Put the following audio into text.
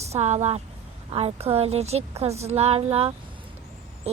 Sağlar. Arkeolojik kazılarla.